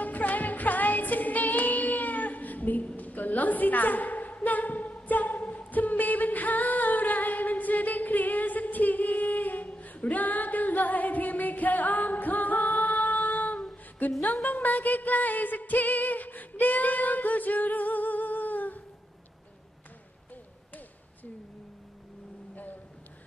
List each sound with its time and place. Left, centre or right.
0.0 s music: left
3.0 s a sound: left
14.2 s music: left